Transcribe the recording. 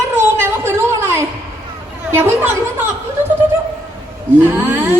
รู้ไหมว่าคือรูปอะไร อย่าเพิ่งตอบอย่าเพิ่งตอบจุ๊บจุ๊บจุ๊บจุ๊บ ยิ้ม